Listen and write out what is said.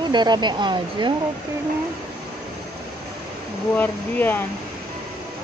Udah rame aja rotinya. Guardian.